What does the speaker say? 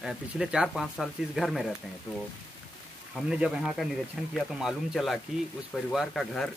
पिछले 4-5 साल से इस घर में रहते हैं। तो हमने जब यहाँ का निरीक्षण किया तो मालूम चला कि उस परिवार का घर।